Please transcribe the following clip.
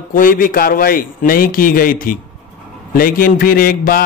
कोई भी कार्रवाई नहीं की गई थी। लेकिन फिर एक बार।